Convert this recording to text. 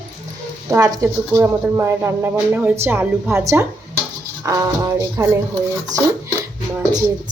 তো আজকে দুপুরে আমাদের মায়ের রান্না বান্না হয়েছে আলু ভাজা, আর এখানে হয়েছে মাছের।